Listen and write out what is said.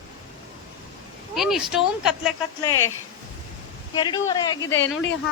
ಏನು ಇಷ್ಟೊಂದು ಕತ್ಲೆ ಕತ್ಲೆ? 2:30 ಆಗಿದೆ ನೋಡಿ.